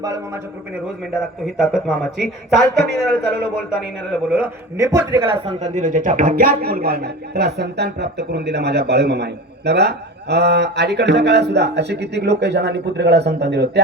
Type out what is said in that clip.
बाळूमामाच्या कृपेने रोज मेंढा राखतो, ही ताकद मामाची. चालता नेणाऱ्याला चालवलं, बोलता नेणाऱ्याला बोलवलं, निपुत्रिकाला संतान दिलं. ज्याच्या भाग्यात मूल बाळ नाही त्याला संतान प्राप्त करून दिलं माझ्या बाळूमामाने. बाबा, अलीकडच्या काळात सुद्धा असे कित्येक लोक आहेत ज्यांना निपुत्रिकाला संतान दिलं. त्या.